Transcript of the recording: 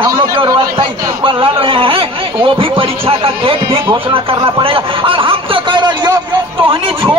हम लोग जो वह लड़ रहे हैं वो भी परीक्षा का डेट भी घोषणा करना पड़ेगा। और हम तो कह रहे हो तोहनी छोड़।